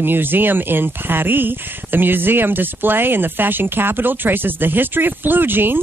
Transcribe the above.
Museum in Paris. The museum display in the fashion capital traces the history of blue jeans.